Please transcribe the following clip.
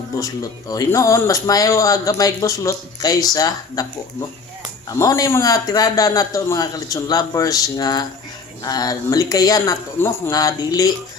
Buslot. O hinuon mas mayo gamay buslot kaysa dako, no. Mao na yung mga tirada nato, mga kalitson lovers, nga malikayan nato, no, nga dili.